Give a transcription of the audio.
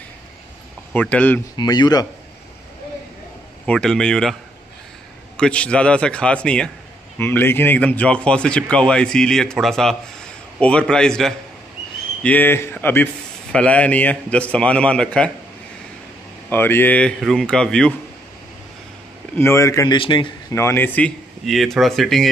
Hotel Mayura, hotel Mayura कुछ ज़्यादा ऐसा खास नहीं है, लेकिन एकदम जॉग फॉल से चिपका हुआ है, इसीलिए थोड़ा सा ओवर प्राइज्ड है। ये अभी फैलाया नहीं है, जस्ट सामान वामान रखा है। और ये रूम का view, no air conditioning, non AC। ये थोड़ा सिटिंग।